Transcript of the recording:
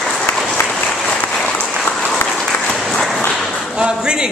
Greetings.